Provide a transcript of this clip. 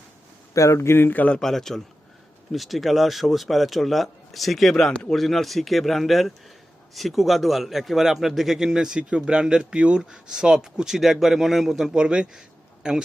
Parrot green colour পায়রাচল, মিষ্টি colour সবুজ পায়রাচলটা সিকে brand, original সিকে ব্র্যান্ডের সিকু গাদোয়াল, একেবারে আপনার দেখে কিনবেন। সিকিউ ব্র্যান্ডের পিওর সফট, কুচিটা একবারে মনের মতন পড়বে এবং।